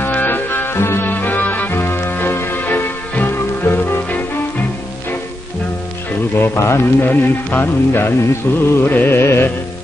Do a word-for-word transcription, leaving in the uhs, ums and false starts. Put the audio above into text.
주고받는 한 잔 술에.